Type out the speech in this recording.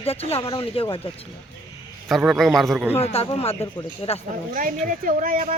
যাচ্ছিল, আমরাও নিজেও ঘর যাচ্ছিল। তারপর আপনাকে মারধর করলো? হ্যাঁ, তারপর মারধর করেছে রাস্তার মধ্যে। ওরাই মেরেছে, ওরাই আবার।